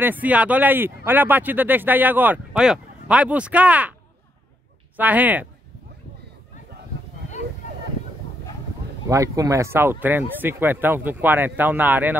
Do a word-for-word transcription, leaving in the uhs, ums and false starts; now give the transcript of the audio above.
Diferenciado, olha aí, olha a batida desse daí agora. Olha, vai buscar! Sargento. Vai começar o treino de cinquentão, do quarentão na arena.